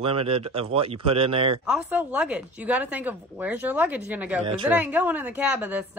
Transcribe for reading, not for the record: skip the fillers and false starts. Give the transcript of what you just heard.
Limited of what you put in there. Also luggage. You got to think of where's your luggage going to go, because it ain't going in the cab of this